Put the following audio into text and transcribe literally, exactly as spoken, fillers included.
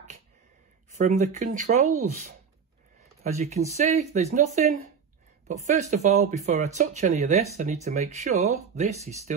From the controls. As you can see, there's nothing. But first of all, before I touch any of this, I need to make sure this is still